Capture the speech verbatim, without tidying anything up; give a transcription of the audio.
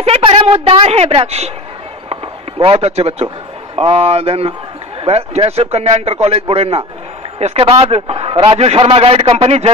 ऐसे परम उदार हैं वृक्ष। बहुत अच्छे बच्चों। Then जय शिव कन्या इंटर कॉलेज बुढ़ेना। इसके बाद राजीव शर्मा गाइड कंपनी।